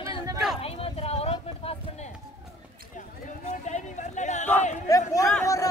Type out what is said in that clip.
Time ஆச்சுடா, ஒரு pass பண்ணு.